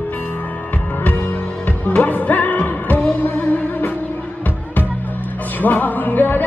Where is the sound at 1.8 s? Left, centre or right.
Left.